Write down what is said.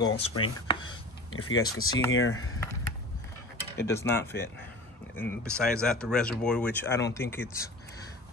Old spring. If you guys can see here, it does not fit. And besides that, the reservoir, which I don't think it's